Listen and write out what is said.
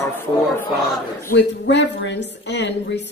Our forefathers with reverence and respect.